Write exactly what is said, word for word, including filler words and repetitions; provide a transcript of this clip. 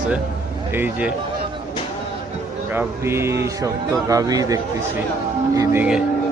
এই যে গাভী, শক্ত গাভী দেখতেছি এদিকে।